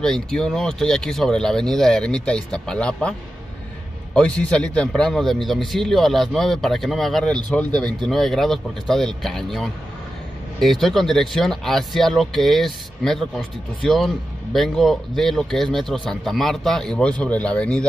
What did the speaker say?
21, estoy aquí sobre la avenida Ermita Iztapalapa. Hoy sí salí temprano de mi domicilio a las 9 para que no me agarre el sol de 29 grados porque está del cañón. Estoy con dirección hacia lo que es Metro Constitución. Vengo de lo que es Metro Santa Marta y voy sobre la avenida.